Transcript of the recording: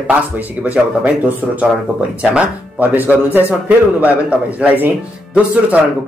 पास भइसकेपछि अब तपाईँ दोस्रो चरणको परीक्षामा प्रवेश गर्नुहुन्छ। यसमा फेल हुनुभयो भने तपाईँलाई चाहिँ दोस्रो चरणको।